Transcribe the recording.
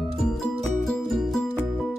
(no speech)